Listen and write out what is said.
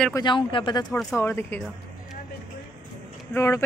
इधर को जाऊँ क्या पता थोड़ा सा और दिखेगा। रोड पे।